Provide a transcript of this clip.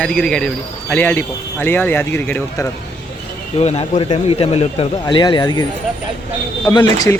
ಯಾದಗಿರಿ ಗಾಡಿ ನೋಡಿ, ಹಳಿಯಾಳ್ ಡಿಪೋ, ಹಳಿಯಾಳ್ ಯಾದಗಿರಿ ಗಾಡಿ ಹೋಗ್ತಾ ಇರೋದು. ಇವಾಗ 4:30 ಟೈಮ್, ಈ ಟೈಮಲ್ಲಿ ಹೋಗ್ತಾ ಇರೋದು ಹಳಿಯಾಳ್ ಯಾದಗಿರಿ. ಆಮೇಲೆ ನೆಕ್ಸ್ಟ್ ಇಲ್ಲಿ.